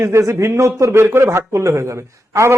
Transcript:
দিয়েছি, ভিন্ন উত্তর বের করে ভাগ করলে হয়ে যাবে। আলাদা।